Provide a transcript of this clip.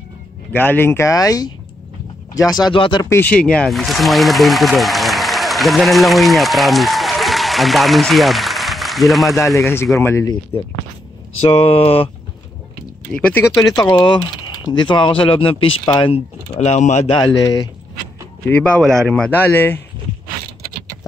Galing kay Just Add Water Fishing. Yan, isa sa mga inavail ko doon. Ayan. Ganda ng langoy niya, promise. Ang daming siyab. Hindi lang madali kasi siguro maliliit yun. So, ikot-ikot ulit ako. Dito ako sa loob ng fish pond. Wala akong madali. Yung iba, wala rin madali.